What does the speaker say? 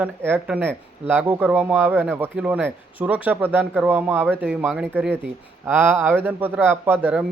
એક્ટને લાગુ કરવામાં આવે અને વકીલોને સુરક્ષા પ્રદાન કરવામાં આવે તેવી માંગણી કરી હતી. આ આવેદનપત્ર આપવા દરમિયાન.